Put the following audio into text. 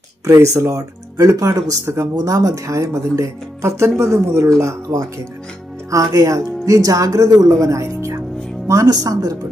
Praise the Lord. വെളിപ്പാട് പുസ്തകം 3-ാം അധ്യായം അതിന്റെ 19 മുതലുള്ള വാക്യങ്ങൾ. ആകയാൽ നീ ജാഗ്രതയുള്ളവനായിരിക്കാം, മാനസാന്തരപ്പെടുക.